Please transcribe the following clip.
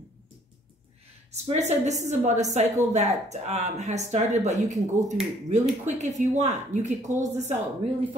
Spirit said this is about a cycle that has started, but you can go through really quick if you want. You can close this out really